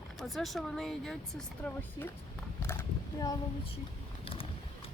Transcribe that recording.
Оце, що вони їдять, це стравохід яловичі.